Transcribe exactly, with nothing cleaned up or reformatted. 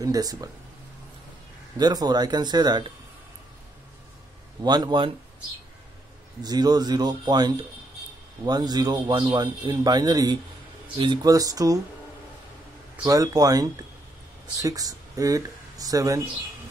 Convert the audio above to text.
In decimal. Therefore, I can say that one one zero zero point one zero one one in binary is equals to twelve point six eight seven.